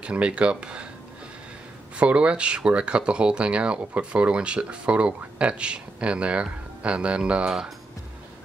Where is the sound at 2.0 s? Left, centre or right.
Right.